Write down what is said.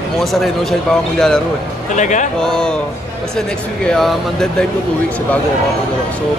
Mukhang sa Rain or Shine pa ako maglalaro eh. Talaga? Oo. Kasi next week eh, ang deadline ko 2 weeks eh, bago ako makapaglaro. So,